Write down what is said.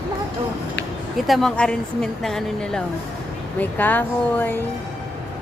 Lahat, oh. Kita mo ang arrangement ng ano nila, oh. May kahoy.